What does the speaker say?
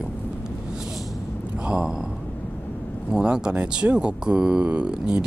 よ。はあ、もうなんかね、中国に。